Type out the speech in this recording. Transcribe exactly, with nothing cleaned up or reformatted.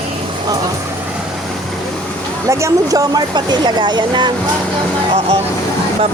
Oo. Lagyan mo Jomar pati lagayan na. Oo.